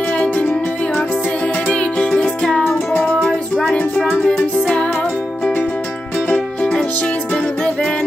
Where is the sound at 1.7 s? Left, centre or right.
Left.